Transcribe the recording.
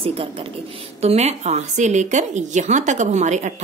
कर करके। तो मैं यहाँ से लेकर यहां तक अब हमारे